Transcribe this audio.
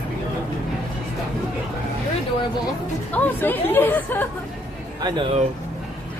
You're adorable. Oh, thank you. I know.